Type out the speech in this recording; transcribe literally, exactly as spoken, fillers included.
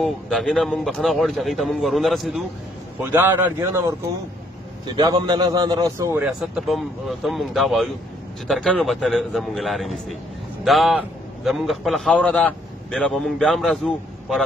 د هغې نه مونږ بخښنه غواړو چې هغې ته مونږ ورونه رسېدو، خو دا ډاډګیرنه ورکوو چې بیا به هم نه ځان رسو. ریاست ته به هم مونږ دا وایو چې تر کومې به تل زمونږ لارې نیسي. دا زمونږ خپله خاوره ده، دې له به مونږ بیا هم راځو.